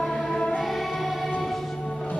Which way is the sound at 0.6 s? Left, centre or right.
Centre.